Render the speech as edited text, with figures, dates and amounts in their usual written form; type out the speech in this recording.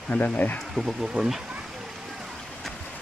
Ada nggak ya kupu-kupunya?